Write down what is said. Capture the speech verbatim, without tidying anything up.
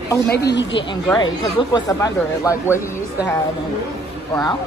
Oh, maybe he getting gray, because look what's up under it, like what he used to have and brown.